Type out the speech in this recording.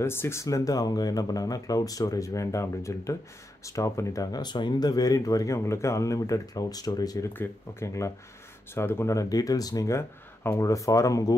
6லேருந்து அவங்க என்ன பண்ணாங்கன்னா க்ளவுட் ஸ்டோரேஜ் வேண்டாம் அப்படின்னு சொல்லிட்டு ஸ்டாப் பண்ணிட்டாங்க. ஸோ இந்த வேரியண்ட் வரைக்கும் உங்களுக்கு unlimited cloud storage இருக்குது. ஓகேங்களா? ஸோ அதுக்குண்டான டீட்டெயில்ஸ் நீங்கள் அவங்களோட ஃபாரம்.